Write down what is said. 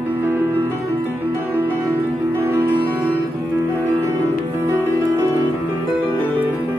(no speech)